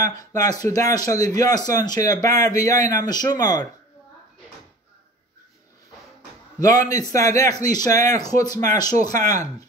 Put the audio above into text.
לסעודה של לוויתן של הבר ויין המשומר. לא נצטרך להישאר חוץ מהשולחן.